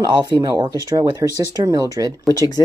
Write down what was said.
All-female orchestra with her sister Mildred, which existed.